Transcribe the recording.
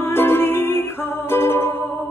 Me cold.